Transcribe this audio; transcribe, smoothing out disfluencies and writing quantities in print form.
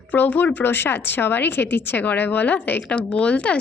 প্রভুর প্রসাদ সবারই খেতে ইচ্ছে করে বলো, তো একটা বলতা।